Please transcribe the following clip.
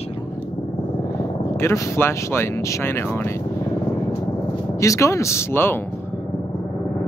Get a flashlight and shine it on it. He's going slow.